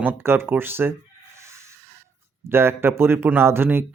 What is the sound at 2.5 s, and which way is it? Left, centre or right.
A man's voice, centre.